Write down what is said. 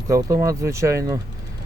Автомат, звичайно.